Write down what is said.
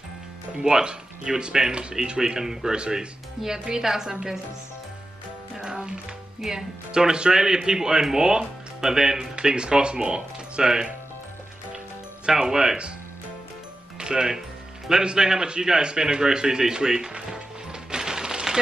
What you would spend each week on groceries. Yeah, 3,000 pesos. Yeah. So in Australia, people earn more, but then things cost more. So that's how it works. So let us know how much you guys spend on groceries each week.